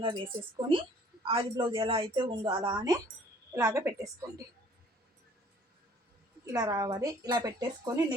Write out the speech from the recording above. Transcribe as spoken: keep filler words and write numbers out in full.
వేసేసుకొని ఆది బ్లౌజ్ ఎలా అయితే ఉందో అలానే ఇలాగ పెట్టేసుకోండి. ఇలా రావాలి. ఇలా పెట్టేసుకొని.